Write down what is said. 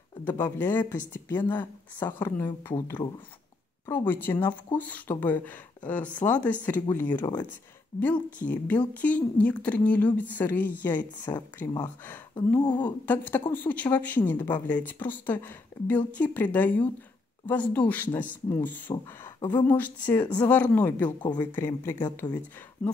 добавляя постепенно сахарную пудру. Пробуйте на вкус, чтобы сладость регулировать. Белки. Белки некоторые не любят сырые яйца в кремах. Ну, так, в таком случае вообще не добавляйте. Просто белки придают воздушность муссу. Вы можете заварной белковый крем приготовить, но